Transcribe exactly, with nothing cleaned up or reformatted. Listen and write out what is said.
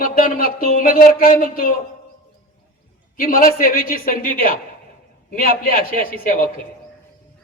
मतदान मागतो. उमेदवार काय म्हणतो की मला सेवेची संधी द्या, मी आपली अशी अशी सेवा करेन.